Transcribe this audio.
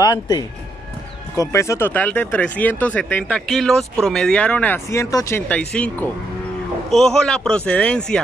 Levante, con peso total de 370 kilos, promediaron a 185. Ojo la procedencia.